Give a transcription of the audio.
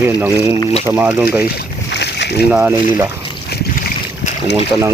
Yun, ang masama doon guys, yung nanay nila pumunta ng